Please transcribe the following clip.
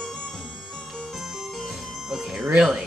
Okay, really?